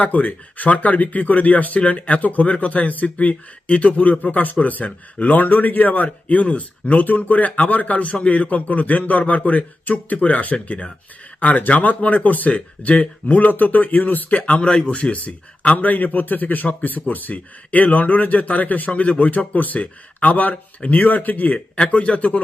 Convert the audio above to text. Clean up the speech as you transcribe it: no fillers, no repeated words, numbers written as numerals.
করে সরকার বিক্রি করে দিয়ে আসছিলেন, এত ক্ষোভের কথা এনসিপি ইতোপূর্বে প্রকাশ করেছেন। লন্ডনে গিয়ে আবার ইউনূস নতুন করে আবার কারোর সঙ্গে এরকম কোনো দেন দরবার করে চুক্তি করে আসেন কিনা। আর জামাত মনে করছে যে মূলত তো ইউনূসকে আমরাই বসিয়েছি, আমরাই নেপথ্য থেকে সবকিছু করছি। এ লন্ডনে যে তারেকের সঙ্গে যে বৈঠক করছে, আবার নিউ ইয়র্কে গিয়ে একই জাতীয় কোনো